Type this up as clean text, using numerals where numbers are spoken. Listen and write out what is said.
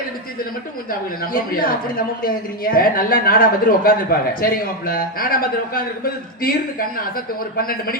விஷயத்துல மட்டும் கொஞ்சம் அவங்களை நம்ப முடியாது. என்ன அப்படி நம்ப முடியாதுங்கிறீங்க? இப்ப நல்லா நாடா மாதிரி உட்கார்ந்துருப்பாங்க. சரிங்க மாப்பிள்ள. நாடா மாதிரி உட்கார்ந்து இருக்கும்போது திடீர்னு கண்ணு அசத்து ஒரு 12 மணிக்கு.